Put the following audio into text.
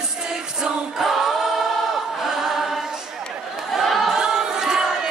Wszyscy chcą kochać.